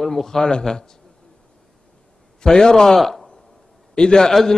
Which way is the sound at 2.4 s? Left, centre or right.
Centre.